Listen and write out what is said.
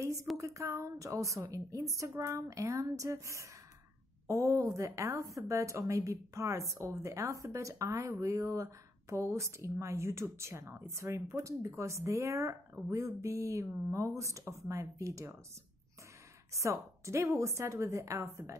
Facebook account, also in Instagram, and all the alphabet or maybe parts of the alphabet I will post in my YouTube channel. It's very important because there will be most of my videos. So today we will start with the alphabet.